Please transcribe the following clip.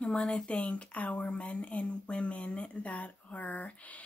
I want to thank our men and women that are